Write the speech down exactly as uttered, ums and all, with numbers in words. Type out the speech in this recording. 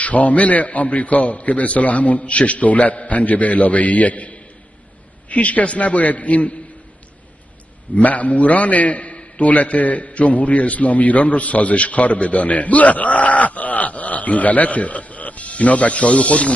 شامل آمریکا که به اصطلاح همون شش دولت پنج به علاوه یک، هیچ کس نباید این مأموران دولت جمهوری اسلامی ایران رو سازشکار بدانه. این غلطه. اینا بچه های خودمون.